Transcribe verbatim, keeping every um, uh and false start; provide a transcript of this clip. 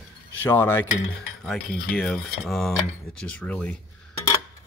shot I can I can give. Um, it just really